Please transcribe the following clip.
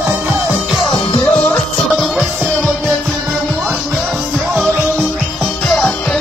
Сегодня тебе можно все.